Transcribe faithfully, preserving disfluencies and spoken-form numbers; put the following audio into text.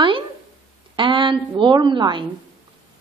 And warm line.